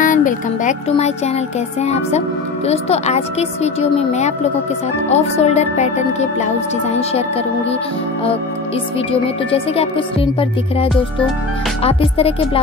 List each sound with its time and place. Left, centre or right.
0.0 s music: left
1.8 s speech: left
9.5 s speech: centre
11.8 s speech: centre